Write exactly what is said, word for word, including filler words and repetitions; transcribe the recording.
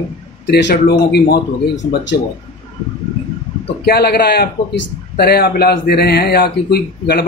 तिरसठ लोगों की मौत हो गई, उसमें बच्चे बहुत। तो क्या लग रहा है आपको, किस तरह आप इलाज दे रहे हैं या कि कोई गड़बड़?